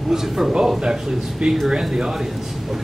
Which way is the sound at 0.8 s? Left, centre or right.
Right.